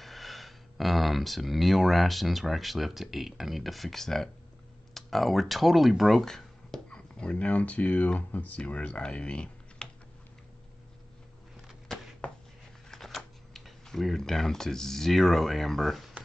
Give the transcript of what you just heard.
Some meal rations. We're actually up to 8. I need to fix that. We're totally broke. We're down to, let's see, where's Ivy? We are down to 0 amber.